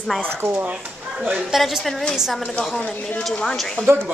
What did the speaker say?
My school. But I've just been released, so I'm gonna go home and maybe do laundry.